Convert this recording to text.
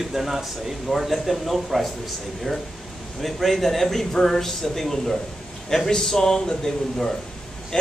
If they're not saved, Lord, let them know Christ their Savior. And we pray that every verse that they will learn, every song that they will learn,